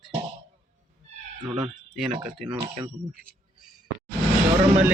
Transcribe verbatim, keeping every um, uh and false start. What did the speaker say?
ನೋಡೋಣ ಏನಾಕತಿ, ನೋಡ್ಕೊಂತ ಹೋಗೋಣ. ಶೋರೂಮಲ್ಲಿ.